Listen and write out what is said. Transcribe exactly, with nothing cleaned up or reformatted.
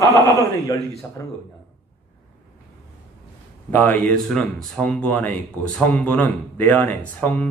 빠바바바 그냥 열리기 시작하는 거예요. 그냥. 나 예수는 성부 안에 있고 성부는 내 안에 성.